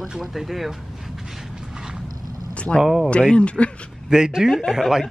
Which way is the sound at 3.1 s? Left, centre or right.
Left.